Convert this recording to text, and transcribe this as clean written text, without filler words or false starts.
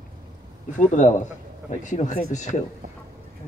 Je voelt er wel wat, maar ik zie nog geen verschil.